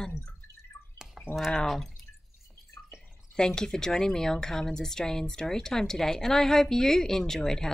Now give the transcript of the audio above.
Wow. Thank you for joining me on Carmen's Australian Storytime today, and I hope you enjoyed how